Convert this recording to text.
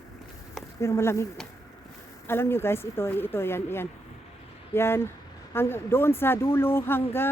Pero malamig. Alam nyo guys, ito, yan, yan. Yan, doon sa dulo hanggang